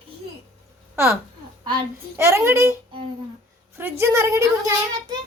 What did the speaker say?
ആ, ഇറങ്ങടി, ഫ്രിഡ്ജിൽ നിന്ന് ഇറങ്ങടി കുഞ്ഞാ.